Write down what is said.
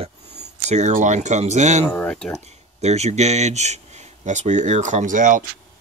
So your air line comes in. Right there. There's your gauge. That's where your air comes out.